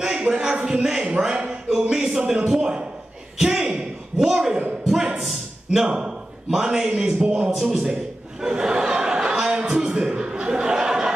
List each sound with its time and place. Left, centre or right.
0.0 s a man's voice: centre
3.3 s a sound: centre
5.9 s a man's voice: centre
8.4 s chuckle: centre